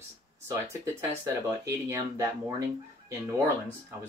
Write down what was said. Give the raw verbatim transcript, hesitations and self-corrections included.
So I took the test at about eight A M that morning in New Orleans. I was